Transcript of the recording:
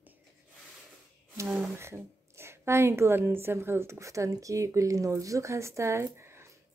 Ва ин гула низам хел гуфтанд, ки гули нозук ҳастай.